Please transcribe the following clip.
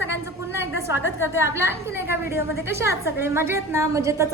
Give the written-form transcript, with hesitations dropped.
सगळ्यांचं पुन्हा एकदा स्वागत करते आपल्या आणखीन एका व्हिडिओमध्ये. कसे आहात सगळे? मजेत ना? मजेतच.